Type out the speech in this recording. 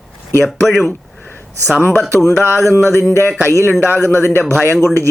എപ്പോഴും സമ്പത്തുണ്ടാകുന്നതിന്റെ, കയ്യിലുണ്ടാകുന്നതിന്റെ ഭയം കൊണ്ട്.